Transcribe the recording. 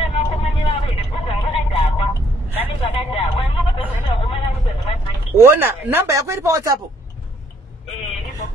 Vakomana vavo here? Because vanga vakadhakwa, vanenge vakadhakwa. Wona namba yako iri paWhatsApp.